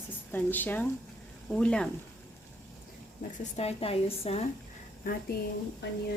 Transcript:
Masustansyang ulam. Magsa-start tayo sa ating onion.